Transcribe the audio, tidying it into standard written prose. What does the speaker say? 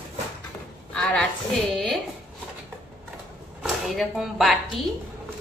আর আছে এইরকম বাটি।